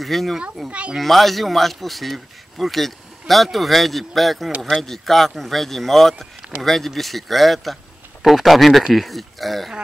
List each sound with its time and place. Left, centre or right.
0.0 s speech: centre
0.7 s speech: right
0.9 s speech: centre